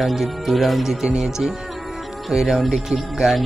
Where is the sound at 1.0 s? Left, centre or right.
Right.